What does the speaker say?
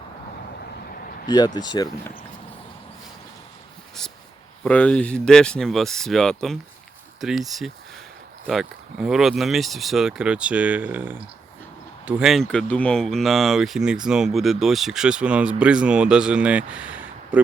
5 червня. З прийдешнім вас святом Трійці. Так, город на місці, все, коротше, тугенько. Думав, на вихідних знову буде дощик. Щось воно збризнуло, навіть не.